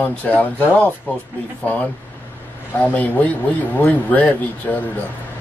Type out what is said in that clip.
Challenge. They're all supposed to be fun. I mean, we rev each other to.